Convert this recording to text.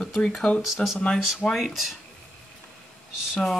For 3 coats, that's a nice white. So.